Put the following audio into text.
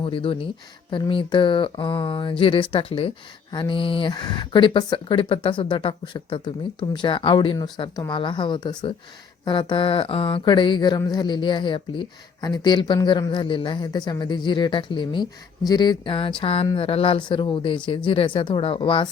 मोहरी दोन्ही, पण मी इथं जिरेच टाकले आणि कढीपत्तासुद्धा टाकू शकता तुम्ही तुमच्या आवडीनुसार, तुम्हाला हवं तसं. तर आता कढई गरम झालेली आहे आपली आणि तेल पण गरम झालेलं आहे. त्याच्यामध्ये जिरे टाकले मी. जिरे छान जरा लालसर होऊ द्यायचे, जिऱ्याचा थोडा वास.